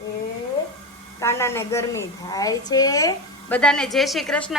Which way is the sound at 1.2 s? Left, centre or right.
Centre.